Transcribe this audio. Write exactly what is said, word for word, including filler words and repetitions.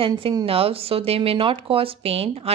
Sensing nerves, so they may not cause pain.